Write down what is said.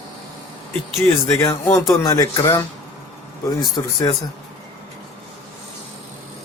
200 degan 10 tonnalik kran. Bu instruksiyasi.